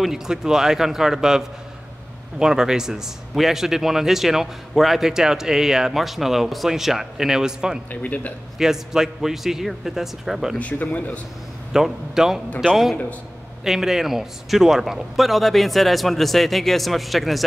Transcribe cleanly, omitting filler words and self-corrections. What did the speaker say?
And you click the little icon card above one of our faces. We actually did one on his channel where I picked out a marshmallow slingshot, and it was fun. Hey, we did that. If you guys like what you see here, hit that subscribe button. Shoot them windows. Don't aim at animals. Shoot a water bottle. But all that being said, I just wanted to say thank you guys so much for checking this